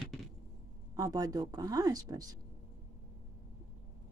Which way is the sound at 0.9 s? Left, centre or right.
Centre.